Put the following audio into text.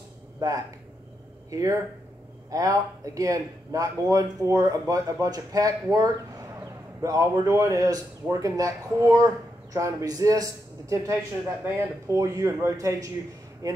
Back. Here, out. Again, not going for a bunch of pec work, but all we're doing is working that core, trying to resist the temptation of that band to pull you and rotate you in.